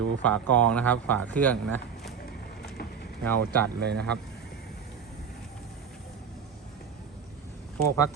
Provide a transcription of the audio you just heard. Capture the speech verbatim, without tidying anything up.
ดูฝากรองนะครับ ฝาเครื่องนะ เงาจัดเลยนะครับ พวกพัก